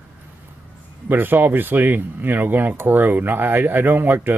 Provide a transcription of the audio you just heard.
But it's obviously, you know, going to corrode. And I don't like to